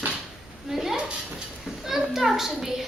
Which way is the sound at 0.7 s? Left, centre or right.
Centre.